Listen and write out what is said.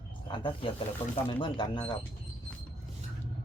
การถักเชือกแต่ละคนก็ไม่เหมือนกันนะครับ